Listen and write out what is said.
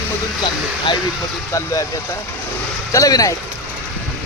मधून चाललो, हायवे मधून चाललोय आम्ही आता. चला विनायक.